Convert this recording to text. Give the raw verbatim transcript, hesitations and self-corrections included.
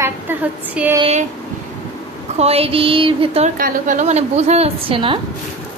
একটা হচ্ছে খয়েরির ভেতর কালো কালো, মানে বোঝা যাচ্ছে না।